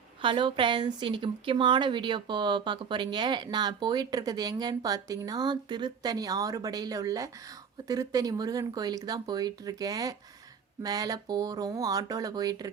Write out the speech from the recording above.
Hello friends, இன்றைக்கி முக்கியமான video பார்க்க போகிறீங்க. நான் போயிட்டுருக்கிறது எங்கன்னு பார்த்தீங்கன்னா, திருத்தணி ஆறுபடையில் உள்ள திருத்தணி முருகன் கோயிலுக்கு தான் போயிட்டுருக்கேன். மேலே போகிறோம், ஆட்டோவில்.